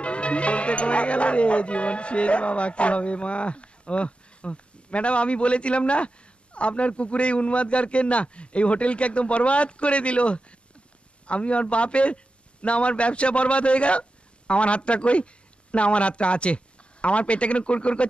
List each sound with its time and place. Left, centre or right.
0.0 s a man's voice: left